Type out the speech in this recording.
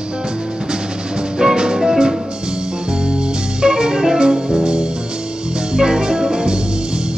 (no speech)